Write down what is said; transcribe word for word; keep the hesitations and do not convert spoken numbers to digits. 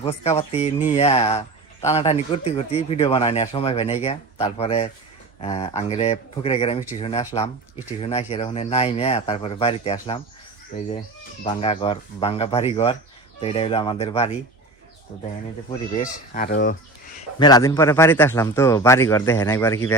বসকাপাতি নিয়ে টানাটানি করতে করতে ভিডিও বানায় নেওয়ার সময় পাই নাই গা। তারপরে আঙ্গেরে ফকিরাগ্রাম স্টেশনে আসলাম। স্টেশনে এসে ওখানে নাইমে তারপরে বাড়িতে আসলাম। তো এই যে বাঙ্গা ঘর, বাঙ্গা বাড়ি ঘর, তো এটা হলো আমাদের বাড়ি। তো দেখেন এই যে পরিবেশ। আরো মেলা দিন পরে বাড়িতে আসলাম, তো বাড়ি ঘর দেখেন একবার কি।